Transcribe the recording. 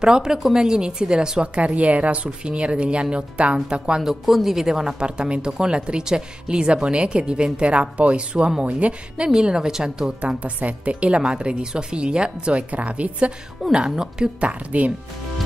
Proprio come agli inizi della sua carriera sul finire degli anni Ottanta, quando condivideva un appartamento con l'attrice Lisa Bonet, che diventerà poi sua moglie nel 1987, e la madre di sua figlia Zoe Kravitz un anno più tardi.